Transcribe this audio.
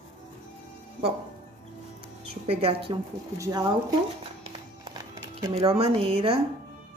Bom, deixa eu pegar aqui um pouco de álcool, que é a melhor maneira.